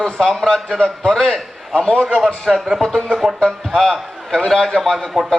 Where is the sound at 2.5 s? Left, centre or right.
Centre.